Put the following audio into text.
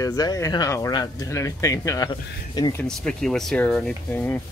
Is, eh? No, we're not doing anything inconspicuous here or anything.